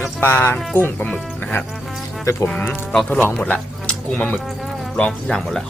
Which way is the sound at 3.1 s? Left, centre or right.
Left.